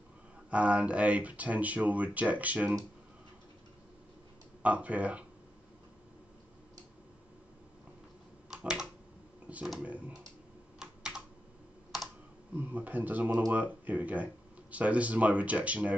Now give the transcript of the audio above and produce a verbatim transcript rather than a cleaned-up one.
and a potential rejection up here. Right, zoom in. My pen doesn't want to work. Here we go. So this is my rejection area.